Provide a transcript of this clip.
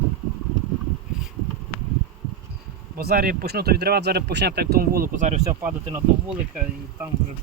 Бо зараз я почну то відривати, зараз почне так як тому вулику, зараз все падати на дно вулика і там вже.